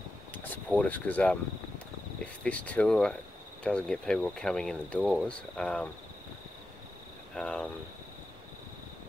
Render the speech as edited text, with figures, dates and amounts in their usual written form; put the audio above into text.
Support us, because if this tour doesn't get people coming in the doors,